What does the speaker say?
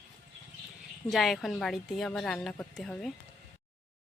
যাই এখন বাড়িতে আবার রান্না করতে হবে।